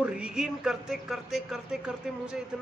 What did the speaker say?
Regain करते करते करते करते मुझे इतना।